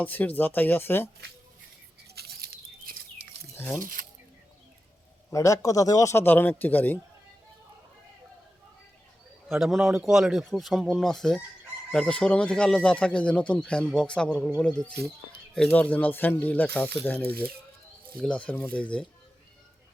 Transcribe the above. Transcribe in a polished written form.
Seat যাতাই আছে দেখেন। এটা এক কথাতে অসাধারণ একটি গাড়ি। এটা মোটামুটি কোয়ালিটি খুব সম্পূর্ণ আছে। গাড়িতে শোরুমে থেকে আল্লাহ যা থাকে, যে নতুন ফ্যান বক্স আবার বলে দিচ্ছি। এই যে অরিজিনাল স্যান্ডি লেখা আছে দেখেন, এই যে গ্লাসের মধ্যে এই যে।